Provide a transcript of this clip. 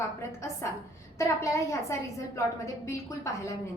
वापरत असाल तर आपल्याला ह्याचा रिझल्ट प्लॉटमध्ये बिलकुल पाहायला मिळणार.